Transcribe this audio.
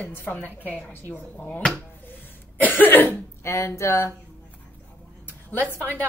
From that chaos. You are wrong. And let's find out.